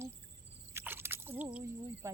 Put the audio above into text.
อุ้ยอุ้ยไป